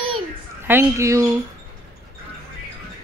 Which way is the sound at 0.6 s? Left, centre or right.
Centre.